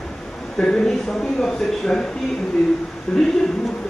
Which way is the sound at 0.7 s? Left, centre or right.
Centre.